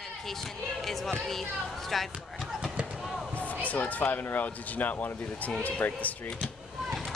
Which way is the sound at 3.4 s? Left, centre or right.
Left.